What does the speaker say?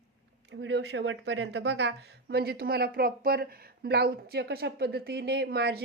Video शेवटपर्यंत बघा, म्हणजे तुम्हाला प्रॉपर ब्लाऊजचे कशा पद्धतीने मार्जिन.